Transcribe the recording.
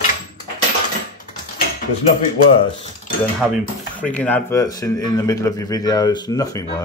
There's nothing worse than having frigging adverts in the middle of your videos. Nothing worse.